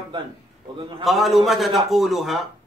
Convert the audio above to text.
قالوا متى تقولها؟